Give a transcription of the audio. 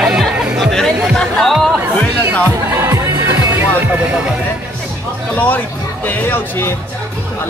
ဟုတ်တယ်။အော်ဝေးလက်ဆောင်ဟိုတော့ပါတယ်။ကလောဒီတဲရောက်ချင်း။